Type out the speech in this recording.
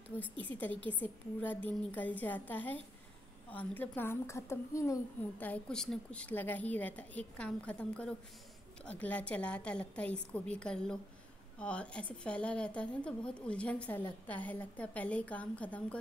तो इसी तरीके से पूरा दिन निकल जाता है और मतलब काम ख़त्म ही नहीं होता है, कुछ ना कुछ लगा ही रहता है। एक काम ख़त्म करो तो अगला चला आता है, लगता है इसको भी कर लो, और ऐसे फैला रहता है ना तो बहुत उलझन सा लगता है, लगता है पहले ही काम ख़त्म करो।